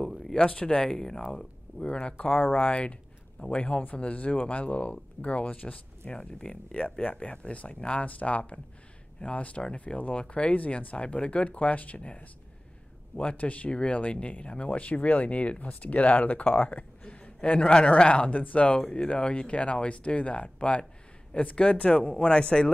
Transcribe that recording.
Yesterday, we were in a car ride on the way home from the zoo, and my little girl was just, just being yep, yep, yep, it's like nonstop. And, I was starting to feel a little crazy inside. But a good question is, what does she really need? I mean, what she really needed was to get out of the car and run around. And so, you can't always do that. But it's good to, when I say